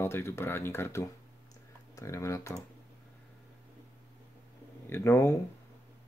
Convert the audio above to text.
Tady tu parádní kartu. Tak jdeme na to. Jednou.